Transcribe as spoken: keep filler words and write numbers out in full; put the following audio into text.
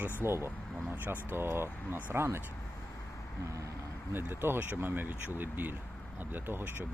Слово, воно часто нас ранить. М, Не для того, щоб ми відчули біль, а для того, щоб